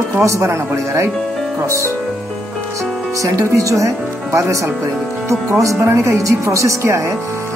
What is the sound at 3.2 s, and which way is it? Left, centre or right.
Speech, right.